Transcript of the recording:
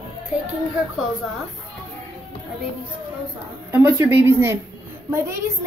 Taking her clothes off. My baby's clothes off. And what's your baby's name? My baby's